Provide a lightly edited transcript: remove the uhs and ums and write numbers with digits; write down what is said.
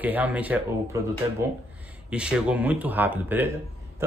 Porque realmente o produto é bom e chegou muito rápido, beleza? Então